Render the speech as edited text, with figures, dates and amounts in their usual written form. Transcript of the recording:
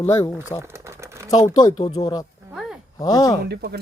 हो साप चावतोय तो जोरात. हा.